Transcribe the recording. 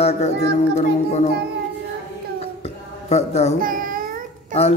Kaya dene mengkono-mengkono ba'dahu.